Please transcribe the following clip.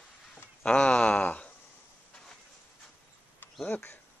Ah, look.